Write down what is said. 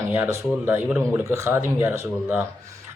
யா ரசூலுல்லாஹ், இவர் உங்களுக்கு ஹாதிம் யா ரசூலுல்லாஹ்.